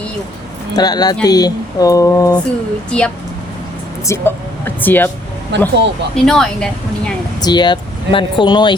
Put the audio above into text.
อยู่ ตลาดลาตรีโอ้ สื่อเจี๊ยบ เจี๊ยบ มันโคกบ่ นี่น้อยเองได้มันใหญ่ เจี๊ยบบ้านโคกน้อย